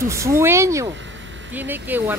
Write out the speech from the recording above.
Su sueño tiene que guardar.